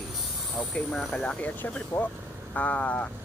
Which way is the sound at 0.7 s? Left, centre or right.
Centre.